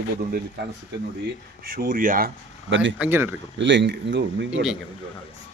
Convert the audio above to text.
ಇಲ್ಲಿ ಕಾಣಿಸುತ್ತೆ ನೋಡಿ ಸೂರ್ಯ. ಬನ್ನಿ. ಹಂಗೆ ನಡ್ರಿ ಗುರು. ಇಲ್ಲ, ಹಿಂಗೆ ಹಿಂಗೆ. ಹಿಂಗೆ ಹಿಂಗೆ.